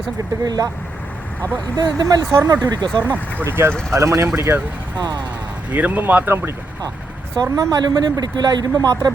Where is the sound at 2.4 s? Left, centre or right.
Right.